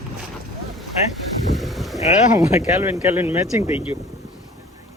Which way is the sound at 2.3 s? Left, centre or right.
Centre.